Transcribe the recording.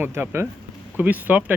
মধ্যে আপনার খুবই সফট।